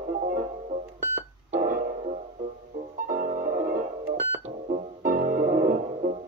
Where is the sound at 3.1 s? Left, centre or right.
Right.